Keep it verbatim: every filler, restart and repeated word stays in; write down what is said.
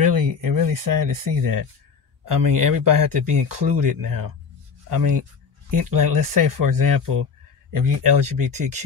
Really, it really sad to see that. I mean, everybody had to be included now. I mean, it, like let's say for example, if you L G B T Q.